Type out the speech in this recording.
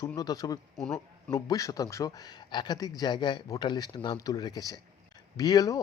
0.89% একাধিক জায়গায় ভোটার লিস্টে নাম তুলে রেখেছে। বিএলও।